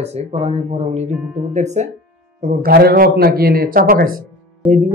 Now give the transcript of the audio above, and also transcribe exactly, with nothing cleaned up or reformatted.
করানোর পরে উনি রিপোর্ট টিপোর্ট দেখছে, তারপর ঘাড়ের রক নাকি এনে চাপা খাইছে। এই।